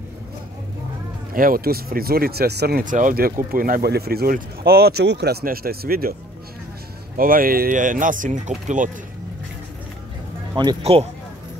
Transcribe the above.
Evo, tu su frizurice, srnice, ovdje kupuju najbolje frizurice. O, hoće ukrast nešto, jesi vidio? Ovaj je Nasin pilot. On je ko?